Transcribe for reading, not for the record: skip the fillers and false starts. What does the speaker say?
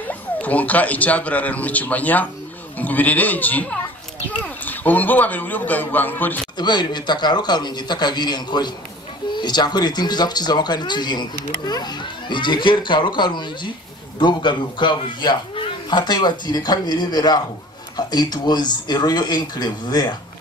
Kwonka ekya Birara nimukimanya ngu Birere egi obu nibwo bwabaire buri obugabe bwa Nkore. Ebi babaire beeta Kaaro Karungi etakabaire Nkore. Ekya Nkore tinkuza kukizamu kandi kiringwa. Egyo eka eri Kaaro Karungi n'obugabe bukaba buri aho. Hati ahi bataire Kaberebere aho, it was a royal enclave there.